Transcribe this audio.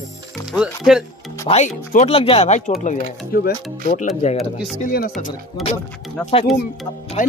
फिर भाई चोट लग जाए भाई, चोट लग जाएगा। क्यों बे? चोट लग जाएगा रे भाई। किसके लिए नशा कर मतलब नशा तू भाई।